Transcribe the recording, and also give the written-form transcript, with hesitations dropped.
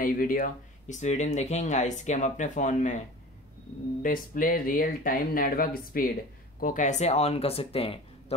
नई वीडियो। इस वीडियो में देखेंगे इसके हम अपने फ़ोन में display real time network speed को कैसे ऑन कर सकते हैं। तो।